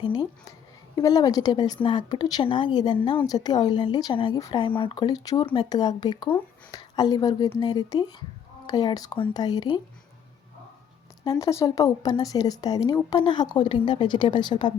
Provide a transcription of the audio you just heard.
ಇದ್ದೀನಿ. ಇವೆಲ್ಲ ವೆಜಿಟೇಬಲ್ಸ್ನ ಹಾಕಿಬಿಟ್ಟು ಚೆನ್ನಾಗಿ ಇದನ್ನು ಒಂದು ಸತಿ ಆಯಿಲ್ನಲ್ಲಿ ಚೆನ್ನಾಗಿ ಫ್ರೈ ಮಾಡ್ಕೊಳ್ಳಿ. ಚೂರು ಮೆತ್ತಗಾಗಬೇಕು, ಅಲ್ಲಿವರೆಗೂ ಇದನ್ನ ಈ ರೀತಿ ಕೈ ಆಡಿಸ್ಕೊತಾ ಇರಿ. ನಂತರ ಸ್ವಲ್ಪ ಉಪ್ಪನ್ನು ಸೇರಿಸ್ತಾ ಇದ್ದೀನಿ. ಉಪ್ಪನ್ನು ಹಾಕೋದ್ರಿಂದ ವೆಜಿಟೇಬಲ್ ಸ್ವಲ್ಪ.